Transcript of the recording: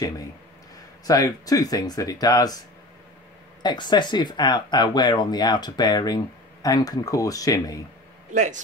Shimmy. So two things that it does: excessive wear on the outer bearing and can cause shimmy. Let's